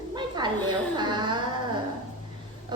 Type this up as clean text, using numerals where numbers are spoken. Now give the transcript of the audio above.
ไม่ทันแล้วค่ะ